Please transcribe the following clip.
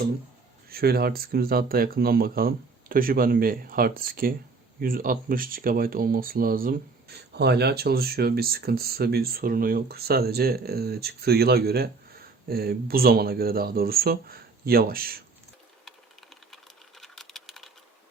Şöyle hard diskimize hatta yakından bakalım. Toshiba'nın bir hard diski. 160 GB olması lazım. Hala çalışıyor. Bir sıkıntısı, bir sorunu yok. Sadece çıktığı yıla göre, bu zamana göre daha doğrusu yavaş.